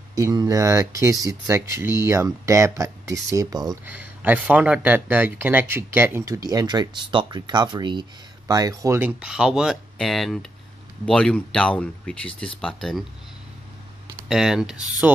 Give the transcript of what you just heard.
In the case it's actually there but disabled, I found out that you can actually get into the Android stock recovery by holding power and volume down, which is this button. And so